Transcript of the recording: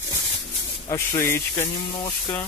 А шеечка немножко.